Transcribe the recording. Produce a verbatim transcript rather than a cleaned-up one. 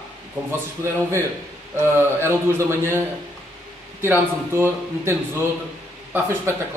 Como vocês puderam ver, uh, eram duas da manhã, tirámos o motor, metemos outro, pá, foi espetacular.